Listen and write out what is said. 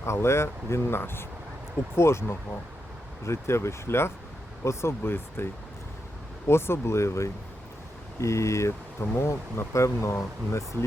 Але він наш. У кожного життєвий шлях особистий, особливий. І тому, напевно, не слід.